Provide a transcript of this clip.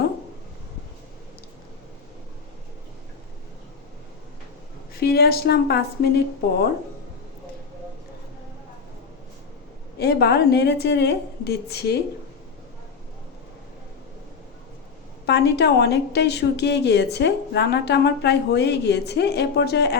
ফিরে আসলাম 5 মিনিট পর। এবার নেড়ে চেড়ে দিচ্ছি। পানিটা অনেকটাই শুকিয়ে গিয়েছে, রান্নাটা আমার প্রায় হয়েই গিয়েছে। এ পর্যায়ে।